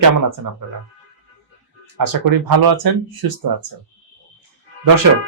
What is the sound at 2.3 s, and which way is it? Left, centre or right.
Speech, right.